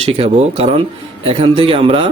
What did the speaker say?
শিখাবো, কারণ এখান থেকে আমরা।